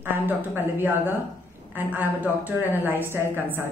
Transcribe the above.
I am Dr. Pallavi Aga and I am a doctor and a lifestyle consultant.